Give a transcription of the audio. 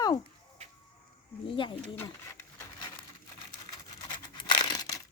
ว นี่ใหญ่ดีนะ